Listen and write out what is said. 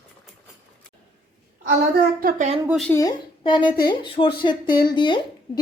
আলাদা একটা প্যান বসিয়ে প্যানেতে সর্ষের তেল দিয়ে।